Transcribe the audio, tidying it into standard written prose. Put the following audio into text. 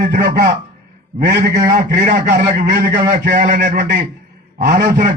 ఒక వేదికగా, క్రీడాకారులకు వేదికగా చేయాలనేటువంటి ఆలోచన.